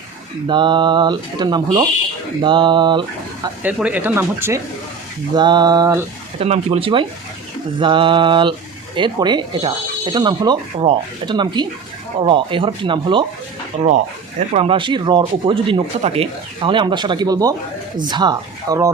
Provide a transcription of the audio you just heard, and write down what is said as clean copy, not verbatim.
দাল, এটার নাম হলো দাল। আর এরপরে এটার নাম হচ্ছে জাল। এটার নাম কি বলেছি ভাই? জাল। এরপরে এটার নাম হলো র। এটার নাম কি? র। এই হরফটির নাম হলো র। এরপর আমরা আসি রর উপরে যদি নোক্তা থাকে তাহলে আমরা সেটা কি বলবো? ঝা। র।